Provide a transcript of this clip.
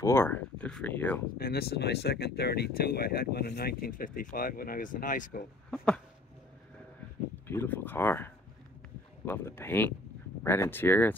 Bore. Good for you. And this is my second 32. I had one in 1955 when I was in high school. Beautiful car. Love the paint. Red interior.